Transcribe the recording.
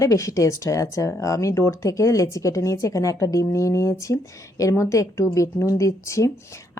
বেশি টেস্ট হয়। আচ্ছা, আমি ডোর থেকে লেচি কেটে নিয়েছি, এখানে একটা ডিম নিয়ে নিয়েছি, এর মধ্যে একটু বিট নুন দিচ্ছি।